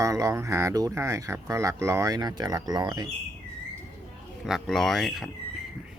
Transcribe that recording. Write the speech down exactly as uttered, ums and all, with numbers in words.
ลองหาดูได้ครับ ก็หลักร้อยน่าจะหลักร้อย หลักร้อยครับ